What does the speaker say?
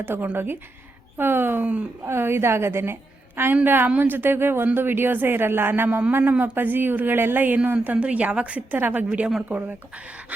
ತೊಗೊಂಡೋಗಿ ಇದಾಗದೇನೆ. ಆ್ಯಂಡ್ ಅಮ್ಮನ ಜೊತೆಗೆ ಒಂದು ವಿಡಿಯೋಸೇ ಇರಲ್ಲ. ನಮ್ಮಮ್ಮ, ನಮ್ಮ ಅಪ್ಪಾಜಿ ಇವ್ರುಗಳೆಲ್ಲ ಏನು ಅಂತಂದ್ರೆ ಯಾವಾಗ ಸಿಗ್ತಾರೆ ಆವಾಗ ವಿಡಿಯೋ ಮಾಡ್ಕೊಡ್ಬೇಕು.